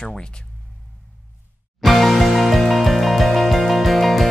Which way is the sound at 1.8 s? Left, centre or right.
Centre.